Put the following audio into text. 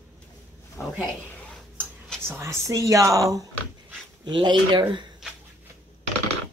Okay, so I see y'all later.